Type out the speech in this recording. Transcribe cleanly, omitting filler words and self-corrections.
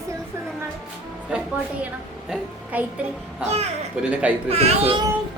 നിങ്ങൾ സപ്പോർട്ട് ചെയ്യണം. കൈത്തറി. ആ, പൊന്നിന്റെ കൈത്തറി സിൽക്സ്.